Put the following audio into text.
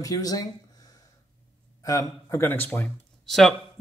Confusing. I'm going to explain. So